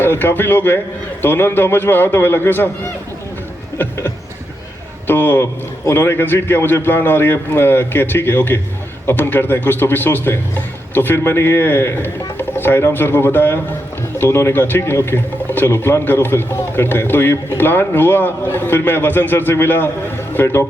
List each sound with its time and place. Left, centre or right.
0.0 s a man's voice: left
5.0 s a man's voice: left